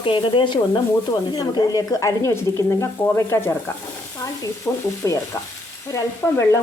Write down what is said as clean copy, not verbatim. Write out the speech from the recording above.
ഏകദേശം ഒന്ന് മൂത്ത് വന്നിട്ട് നമുക്കിതിലേക്ക് അരിഞ്ഞു വെച്ചിരിക്കുന്ന കോവയ്ക്ക ചേർക്കാം. 1/4 ടീസ്പൂൺ ഉപ്പ് ചേർക്കാം. ഒരല്പം വെള്ളം.